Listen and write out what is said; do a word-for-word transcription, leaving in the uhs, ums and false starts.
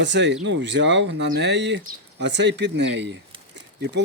Оцей, ну, взяв на неї, а цей під неї. І